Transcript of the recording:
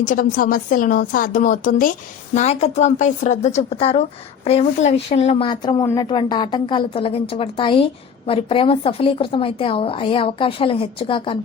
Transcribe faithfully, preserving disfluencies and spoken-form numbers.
సమస్యలను సాధ్యమవుతుంది. నాయకత్వంపై శ్రద్ధ చూపుతారు. ప్రేమికుల విషయంలో మాత్రం ఉన్నటువంటి ఆటంకాలు తొలగించబడతాయి. వారి ప్రేమ సఫలీకృతం అయితే అయ్యే అవకాశాలు హెచ్చుగా కనిపిస్తాయి.